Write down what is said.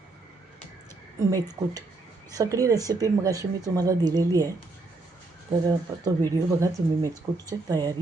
मेथकूट सगळी रेसिपी मगाशी मी तुम्हाला दिलेली आहे, तर तो व्हिडिओ बघा तुम्ही मेथकूटची तयारी.